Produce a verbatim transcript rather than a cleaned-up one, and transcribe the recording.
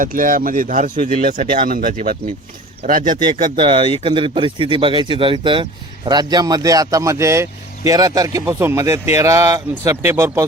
जिल्ह्यातल्या म्हणजे धाराशिव जिल्ह्यासाठी आनंदाची बातमी. राज्यात एकत एकंदरीत परिस्थिती बघायची झाली तर राज्यामध्ये आता म्हणजे तेरा तारखेपासून, म्हणजे तेरा सप्टेंबरपासून.